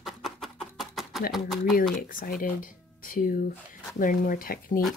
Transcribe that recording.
But I'm really excited to learn more technique.